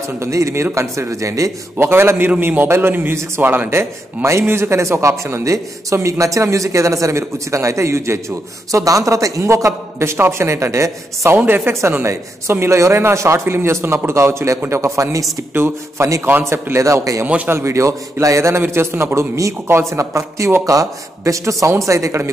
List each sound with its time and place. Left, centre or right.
0.2 s speech: right
1.8 s a man's voice: right
3.7 s speech: right
8.7 s speech: right
11.3 s speech: right
15.5 s speech: right
16.8 s speech: right
17.5 s speech: right